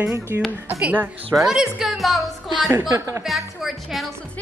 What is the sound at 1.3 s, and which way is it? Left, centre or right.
A woman's voice, centre.